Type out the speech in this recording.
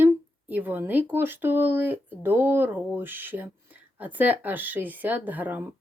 І вони коштували дорожче. А це аж 60 грам.